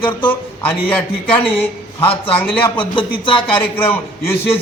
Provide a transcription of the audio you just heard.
करतो आणि या ठिकाणी हा चांगल्या पद्धतीचा कार्यक्रम यशस्वी.